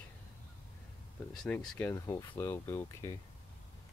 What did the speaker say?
But the snakeskin hopefully will be okay.